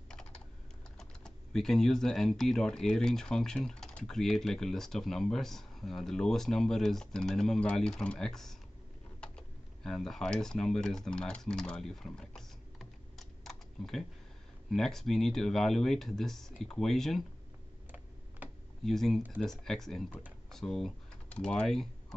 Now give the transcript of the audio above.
We can use the np.arange function to create like a list of numbers. The lowest number is the minimum value from x, and the highest number is the maximum value from x. Okay. Next, we need to evaluate this equation using this x input. So y